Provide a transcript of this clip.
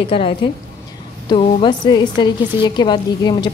लेकर आए थे। तो बस इस तरीके से एक के बाद दीगरे मुझे।